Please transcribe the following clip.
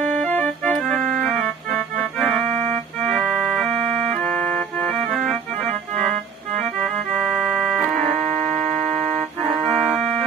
(no speech)